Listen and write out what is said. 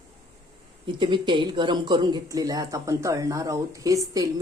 इथे मी तेल गरम करून घेतलेलं आहे. आता आपण तळणार आहोत. हेच तेल.